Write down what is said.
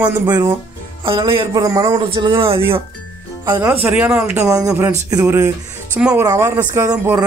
வந்து போயிடுவோம். அதனால ஏற்படுற மன உளைச்சல்களும் அதிகம். அதனால சரியான ஆள்கிட்ட வாங்க ஃப்ரெண்ட்ஸ். இது ஒரு சும்மா ஒரு அவேர்னஸ்க்காக தான் போடுறேன்.